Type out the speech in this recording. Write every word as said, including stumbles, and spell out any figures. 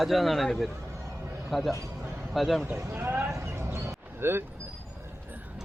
ഖാജ എന്നാണ് അതിന്റെ പേര്. ഖാജ, ഖാജ മിഠായി. ഇത്.